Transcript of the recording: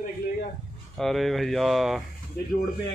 निकलेगा। अरे भैया ये जोड़ पे।